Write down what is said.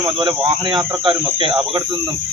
അതുപോലെ വാഹനയാത്രക്കാരും ഒക്കെ അപകടത്തിൽ നിന്നും